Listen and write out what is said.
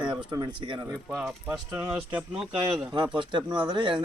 ಅಷ್ಟು ಮೆಣಸಿಗೆ. ಫಸ್ಟ್ ಸ್ಟೆಪ್ನು ಕಾಯೋದ. ಹಾಂ, ಫಸ್ಟ್ ಸ್ಟೆಪ್ನು ಆದ್ರೆ.